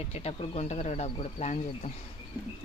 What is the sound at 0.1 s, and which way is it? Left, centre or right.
Speech, left.